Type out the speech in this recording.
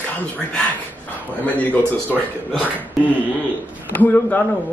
Comes right back. Oh, I might need to go to the store and get milk. We don't got no more.